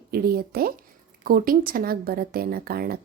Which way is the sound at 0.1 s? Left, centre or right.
Right.